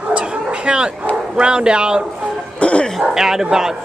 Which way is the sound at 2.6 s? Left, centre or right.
Left.